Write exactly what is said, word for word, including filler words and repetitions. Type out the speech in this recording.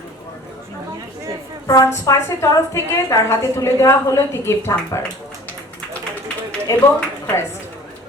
প্রাণ স্পাইসের তরফ থেকে তার হাতে তুলে দেওয়া হলো একটি গিফট হ্যাম্পার এবং ক্রেস্ট।